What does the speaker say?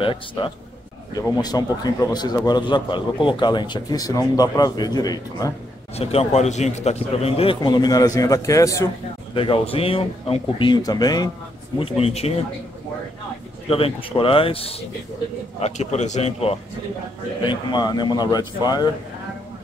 X, tá? E eu vou mostrar um pouquinho para vocês agora dos aquários. Vou colocar a lente aqui, senão não dá para ver direito, né? Esse aqui é um aquáriozinho que está aqui para vender, com uma lumináriazinha da Casio, legalzinho, é um cubinho também, muito bonitinho. Já vem com os corais. Aqui, por exemplo, ó, vem com uma anêmona Red Fire.